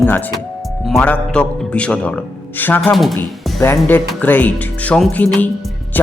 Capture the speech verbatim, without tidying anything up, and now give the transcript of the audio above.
আছে, মারাত্মক বিষধর। শাঁখামুটি, ব্যান্ডেড ক্রেইট, শঙ্খিনী।